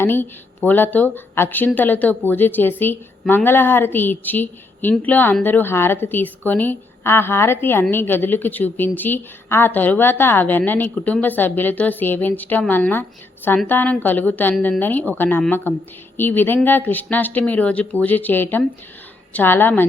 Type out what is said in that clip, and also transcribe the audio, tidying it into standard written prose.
అని పూలతో అక్షింతలతో పూజ చేసి మంగళహారతి ఇచ్చి ఇంట్లో అందరూ హారతి తీసుకొని ఆ హారతి అన్ని గదులకు చూపించి ఆ తరువాత ఆ వెన్నని కుటుంబ సభ్యులతో సేవించటం వలన సంతానం కలుగుతుందని ఒక నమ్మకం. ఈ విధంగా కృష్ణాష్టమి రోజు పూజ చేయటం చాలా మంచిది.